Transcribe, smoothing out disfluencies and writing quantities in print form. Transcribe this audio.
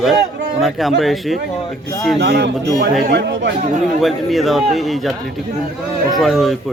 ওনাকে আমরা এসে একটি সিএনজির মধ্যে উঠাই দিই, কিন্তু উনি মোবাইলটি নিয়ে যাওয়াতে এই যাত্রীটি খুব অসহায় হয়ে পড়ে।